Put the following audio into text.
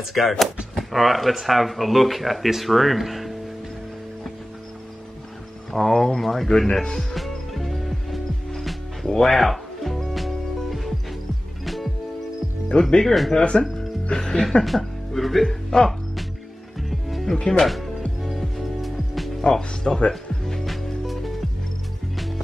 Let's go. All right, let's have a look at this room. Oh my goodness. Wow. It looked bigger in person. Yeah, a little bit. Oh, little Kimbo. Oh, stop it.